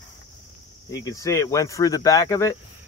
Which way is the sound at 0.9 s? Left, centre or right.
Centre.